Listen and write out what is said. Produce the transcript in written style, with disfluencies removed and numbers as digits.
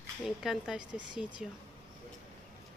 Me encanta este sitio.